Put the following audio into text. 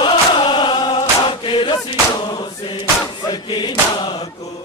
आके रस्सियों से सकीना को।